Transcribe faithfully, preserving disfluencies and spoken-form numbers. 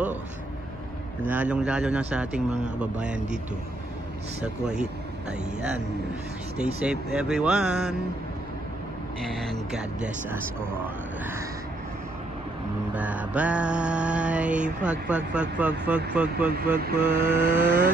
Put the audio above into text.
Lalong-lalo na sa ating mga kababayan dito sa Kuwait. Ayan. Stay safe, everyone. And God bless us all. Bye-bye. Fog, fog, fog, fog, fog, fog, fog, fog, fog.